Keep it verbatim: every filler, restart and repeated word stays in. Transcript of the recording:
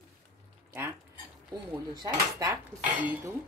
Tá? O molho já está cozido.